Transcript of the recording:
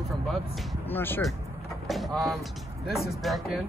From Bubs? I'm not sure. This is broken.